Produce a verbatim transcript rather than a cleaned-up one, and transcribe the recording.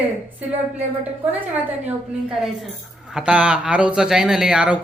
Silver play button कोणाच्या हाताने opening करायचं? आता आरवचा चॅनल आहे, आरव.